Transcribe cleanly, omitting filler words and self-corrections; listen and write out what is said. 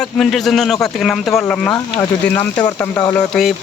এক মিনিটের জন্য নৌকা থেকে নামতে পারলাম না, আর যদি নামতে পারতাম তাহলে হয়তো এই।